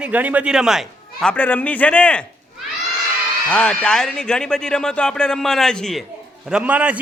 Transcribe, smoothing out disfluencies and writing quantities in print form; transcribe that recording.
ઘણી બધી રમાય. આપણે રમવી છે ને? હા, ટાયરની ઘણી બધી રમતો આપણે રમવાના છીએ.